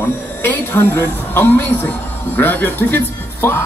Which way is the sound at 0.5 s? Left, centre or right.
Left.